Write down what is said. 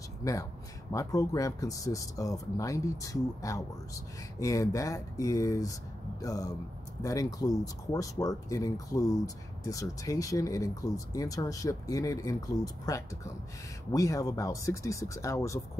Now, my program consists of 92 hours, and that includes coursework, it includes dissertation, it includes internship, and it includes practicum. We have about 66 hours of